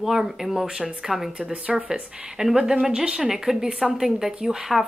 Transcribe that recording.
Warm emotions coming to the surface. And with the Magician, it could be something that you have